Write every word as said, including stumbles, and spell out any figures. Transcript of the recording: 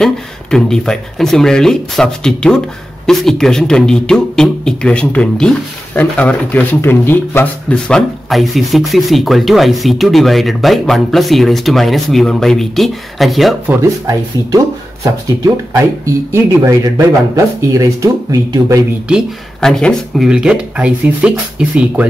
twenty-five. And similarly substitute this equation twenty-two in equation twenty, and our equation twenty was this one, I C six is equal to I C two divided by one plus e raised to minus V one by V T, and here for this I C two substitute I E E divided by one plus e raised to V two by V T, and hence we will get I C six is equal